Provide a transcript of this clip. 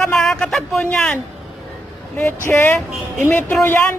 Makakatagpo niyan. Leche, imetro yan.